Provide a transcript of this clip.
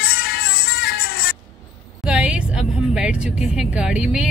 Guys अब हम बैठ चुके हैं गाड़ी में।